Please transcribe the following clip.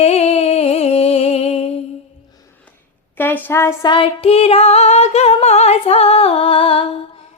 कशासाठी राग माझा?